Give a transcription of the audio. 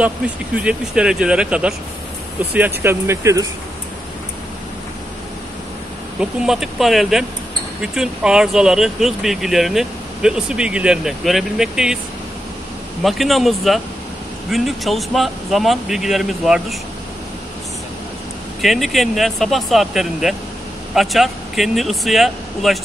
260-270 derecelere kadar ısıya çıkabilmektedir. Dokunmatik panelden bütün arızaları, hız bilgilerini ve ısı bilgilerini görebilmekteyiz. Makinamızda günlük çalışma zaman bilgilerimiz vardır. Kendi kendine sabah saatlerinde açar, kendi ısıya ulaştırır.